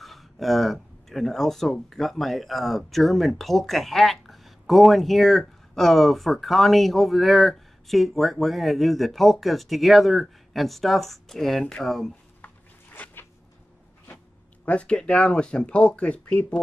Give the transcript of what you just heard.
And I also got my German polka hat going here for Connie over there. See, we're going to do the polkas together and stuff. And let's get down with some polkas, people.